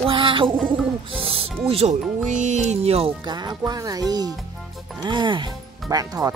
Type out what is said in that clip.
Wow, ui rồi ui, nhiều cá quá này. À, bạn thỏ.